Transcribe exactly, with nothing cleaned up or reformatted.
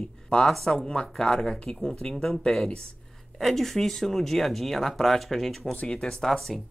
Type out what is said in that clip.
passa alguma carga aqui com trinta amperes. É difícil no dia a dia, na prática, a gente conseguir testar assim.